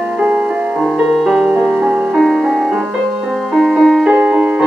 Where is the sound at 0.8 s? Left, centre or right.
Centre.